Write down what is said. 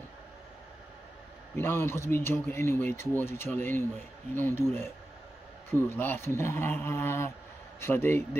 We're not even supposed to be joking anyway towards each other anyway. You don't do that. People was laughing. It's like they.